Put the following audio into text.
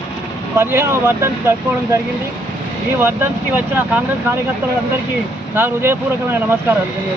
15వ వర్ధంతి జరుపుకోవడం జరిగింది. ఈ వర్ధంతికి వచ్చిన కాంగ్రెస్ కార్యకర్తలందరికీ నా హృదయపూర్వకమైన నమస్కారాలు.